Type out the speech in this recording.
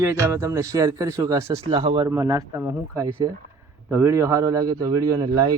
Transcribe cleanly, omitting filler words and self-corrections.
તો અમે તમને શેર કરીશું કે આ સસલા સવારમાં નાસ્તામાં શું ખાય છે. તો વિડીયો સારો લાગે તો વિડીયોને લાઈક.